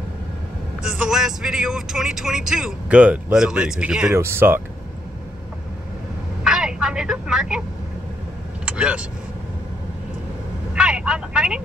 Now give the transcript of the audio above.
This is the last video of 2022. Good. Let it be, because your videos suck. Hi, is this Marcus? Yes. Hi, my name